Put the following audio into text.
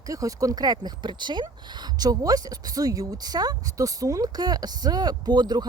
Якихось конкретних причин чогось псуються стосунки з подругами.